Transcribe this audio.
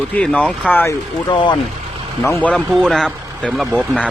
ที่หนองคายอุดร หนองบัวลำพูนะครับ เติมระบบนะครับ